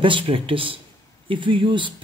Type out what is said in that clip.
Best practice, if we use